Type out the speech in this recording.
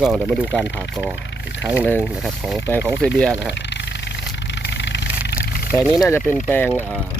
ก็เดี๋ยวมาดูการผ่ากออีกครั้งหนึ่งนะครับ ของแปลงของเซเบียนะฮะ แปลงนี้น่าจะเป็นแปลง